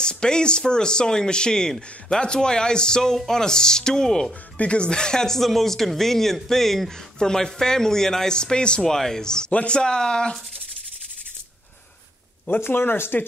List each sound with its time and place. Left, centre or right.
0.0 s speech: left
4.6 s speech: left
8.8 s speech: centre
9.5 s speech: left
12.5 s speech: left